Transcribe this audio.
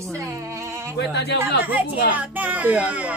水。为大家好，二姐老大。对啊。